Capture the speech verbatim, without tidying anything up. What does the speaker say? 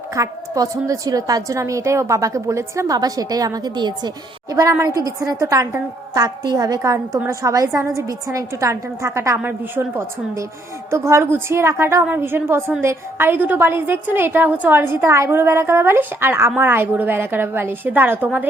খাট পছন্দ ছিল, তার জন্য আমি এটাই ও বাবাকে বলেছিলাম, বাবা সেটাই আমাকে দিয়েছে। এবার আমার একটু বিছানায় তো টান টান থাকতেই হবে, কারণ তোমরা সবাই জানো যে বিছানায় একটু টান টান থাকাটা আমার ভীষণ পছন্দের। তো ঘর গুছিয়ে রাখাটাও আমার ভীষণ পছন্দের। আর এই দুটো বালিশ দেখছো না, এটা হচ্ছে অরিজিতার আইবুড়ো বেলাকার বালিশ আর আমার আইবুড়ো বেলাকার বালিশ। দাঁড়াও তোমাদের।